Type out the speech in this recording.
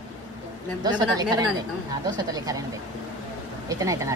मैं 200 तो लिखा रहने दे। बना देता हूँ। हाँ, 200 तो लिखा रहने दे। इतना इतना।